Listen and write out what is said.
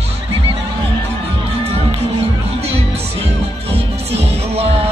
Dipsy, Dipsy.